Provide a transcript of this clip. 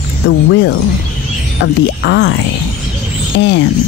The will of the I am.